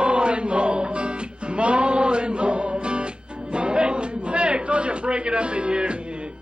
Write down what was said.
More and more, more and more. Hey, hey, told you to break it up in here.